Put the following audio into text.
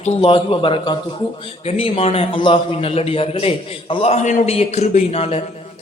அல்லாஹி வபரகாத்துஹு. கண்ணியமான அல்லாஹுவின் நல்லடியார்களே, அல்லாஹ்வினுடைய கிருபையினால